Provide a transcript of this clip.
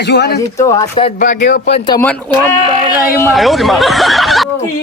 શું હે ને? હજી તો હાથ જ ભાગ્યો, પણ તમને ઓમ બૈરાઈ.